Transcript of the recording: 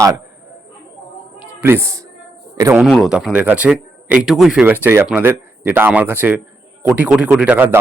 আর please, এটা অনুরোধ আপনাদের কাছে, এইটুকুই ফেভার চাই আপনাদের, যেটা আমার কাছে কোটি কোটি কোটি টাকার।